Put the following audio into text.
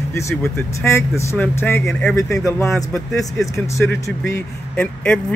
You see with the tank, the slim tank and everything, the lines, but this is considered to be an every